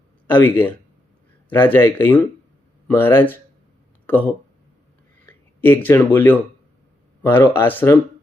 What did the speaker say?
આવી ગયા. રાજાએ કહ્યું, મહારાજ, કહો. એક જણ બોલ્યો, મારો આશ્રમ.